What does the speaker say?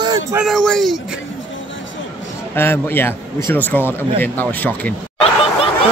For the week! But yeah, we should have scored and we didn't. That was shocking.